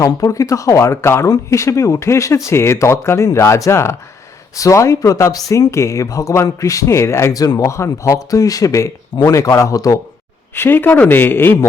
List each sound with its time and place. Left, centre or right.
0.0 s speech: left
7.3 s speech: left
10.5 s speech: left